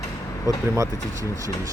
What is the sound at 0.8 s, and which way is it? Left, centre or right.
Speech, right.